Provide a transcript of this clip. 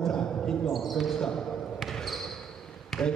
Time. Keep going. Great stuff.